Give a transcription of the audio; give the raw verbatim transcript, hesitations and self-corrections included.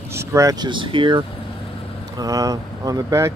Scratches here. Uh, on the back.